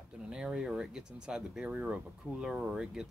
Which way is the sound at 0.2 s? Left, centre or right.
Centre.